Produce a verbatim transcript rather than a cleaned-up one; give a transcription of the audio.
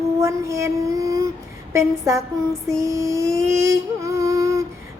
วนเห็น เป็นศักดิ์ศรี